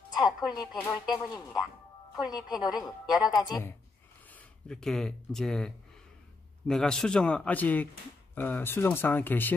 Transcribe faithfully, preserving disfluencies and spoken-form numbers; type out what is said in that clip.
차 폴리페놀 때문입니다. 폴리페놀은 여러 가지 네. 이렇게 이제 내가 수정 아직 어, 수정사항 게시.